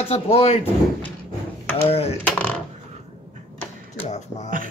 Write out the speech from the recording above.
That's a point. All right. Get off my.